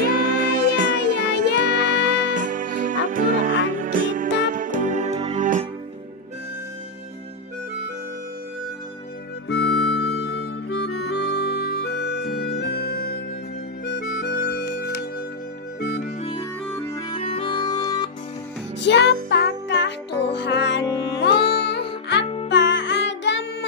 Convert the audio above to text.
Ya, ya, ya, ya, Al-Quran kitabku. Siapakah Tuhanmu? Apa agamamu?